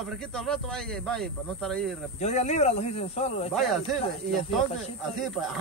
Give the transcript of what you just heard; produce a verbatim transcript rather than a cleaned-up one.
Fresquito al rato, vaya, vaya, para no estar ahí. Yo de a libra los hice solo. Vaya, así, y entonces, así, pues,